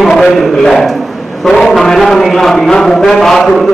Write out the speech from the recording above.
Mobile இருக்குல்ல. So நம்ம என்ன பண்ணிக்கலாம் அப்படின்னா புக்கை காசு கொடுத்து.